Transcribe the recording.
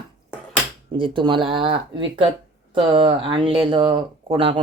म्हणजे तुम्हाला विकत आणलेलं कोणा.